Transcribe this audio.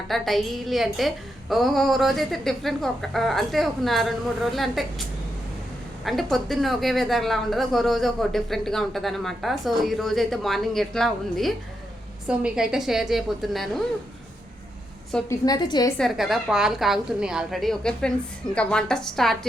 Daily అంటే ఓహో రోజైతే డిఫరెంట్గా ఒక అంటే ఒక 2-3 రోజులు అంటే పొద్దున్న ఒకే విధంగా ఉండదు, ఒక రోజు ఒక డిఫరెంట్గా ఉంటుంది అనమాట. సో ఈ రోజు అయితే మార్నింగ్ ఎట్లా ఉంది సో మీకైతే షేర్ చేయబోతున్నాను. సో టిఫిన్ అయితే చేశారు కదా, పాలు కాగుతున్నాయి already. Okay friends, ఇంకా వంట స్టార్ట్.